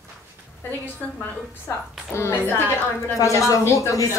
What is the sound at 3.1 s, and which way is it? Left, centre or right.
A woman's voice, left.